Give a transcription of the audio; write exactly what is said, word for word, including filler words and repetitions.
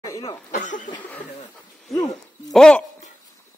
Oh.